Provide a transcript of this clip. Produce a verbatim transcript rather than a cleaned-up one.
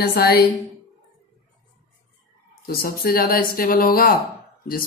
आई, तो सबसे ज्यादा स्टेबल होगा जिस।